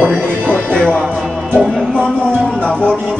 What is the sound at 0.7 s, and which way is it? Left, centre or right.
Speech, left.